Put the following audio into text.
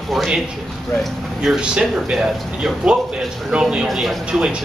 4 inches. Right. Your cinder beds and your float beds are normally only at 2 inches.